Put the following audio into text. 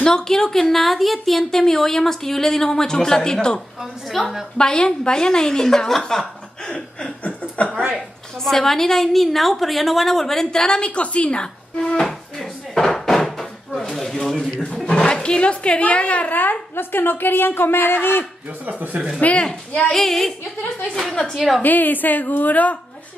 No quiero que nadie tiente mi olla más que yo y le di, no vamos a echar un platito. Vayan, vayan a In-N-Out. Se van a ir a In-N-Out, pero ya no van a volver a entrar a mi cocina. Aquí los quería agarrar, los que no querían comer, Edith. Yo se lo estoy sirviendo. Mire. Ya, yo te lo estoy sirviendo a tiro. Sí, seguro.